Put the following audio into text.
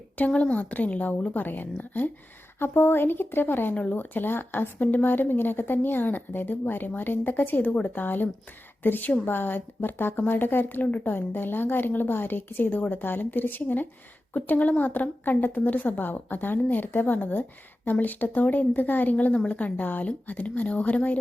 കുറ്റങ്ങൾ മാത്രമേ ഉണ്ടാവുള്ളൂ പറയാൻ. അപ്പോൾ എനിക്കിത്രേ പറയാനുള്ളൂ. ചില ഹസ്ബൻഡുമാരും ഇങ്ങനെയൊക്കെ തന്നെയാണ്. അതായത് ഭാര്യമാരെന്തൊക്കെ ചെയ്തു കൊടുത്താലും തിരിച്ചും ഭർത്താക്കന്മാരുടെ കാര്യത്തിലുണ്ട് കേട്ടോ, എന്തെല്ലാം കാര്യങ്ങൾ ഭാര്യയ്ക്ക് ചെയ്തു കൊടുത്താലും തിരിച്ചിങ്ങനെ കുറ്റങ്ങൾ മാത്രം കണ്ടെത്തുന്നൊരു സ്വഭാവം. അതാണ് നേരത്തെ പറഞ്ഞത്, നമ്മളിഷ്ടത്തോടെ എന്ത് കാര്യങ്ങൾ നമ്മൾ കണ്ടാലും അതിന് മനോഹരമായൊരു